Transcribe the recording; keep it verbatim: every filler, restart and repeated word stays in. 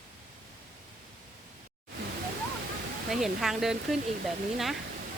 จะเห็นทางเดินขึ้นอีกแบบนี้นะ